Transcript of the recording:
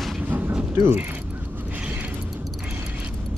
Dude.